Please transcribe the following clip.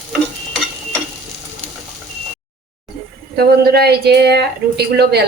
তো বন্ধুরা, এই যে রুটিগুলো।